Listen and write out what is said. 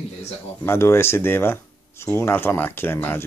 Inglese, ovvio. Ma dove sedeva? Su un'altra macchina, immagino.